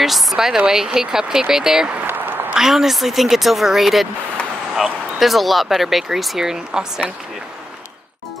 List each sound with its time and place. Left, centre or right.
0.0 s speech: centre
2.0 s a sound: right
2.5 s speech: centre
5.2 s speech: centre